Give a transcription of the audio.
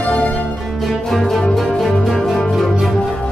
(no speech)